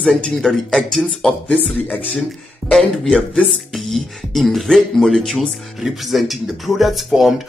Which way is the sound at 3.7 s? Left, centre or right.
Centre.